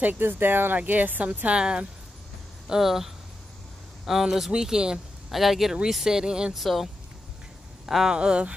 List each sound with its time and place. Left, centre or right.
0.2 s speech: right
1.6 s speech: centre
2.7 s speech: centre
5.3 s speech: centre
6.5 s speech: centre
7.9 s speech: centre